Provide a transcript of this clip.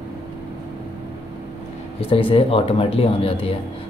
इस तरीके से ऑटोमेटिकली ऑन हो जाती है।